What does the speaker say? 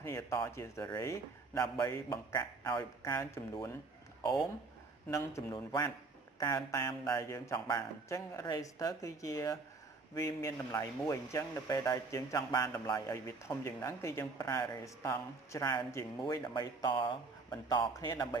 គ្នាតជាសេរី ដើម្បីបង្កាក់ឲ្យកើនចំនួនអូមនិងចំនួនវ៉ាត់កើនតាមដែលយើងចង់បាន។ អញ្ចឹង resistor គឺជាវាមានតម្លៃមួយ អញ្ចឹងនៅពេលដែលយើងចង់បានតម្លៃឲ្យវាធំជាងហ្នឹង គឺយើងប្រើ resistance ច្រើនជាងមួយដើម្បីតបន្តគ្នាដើម្បី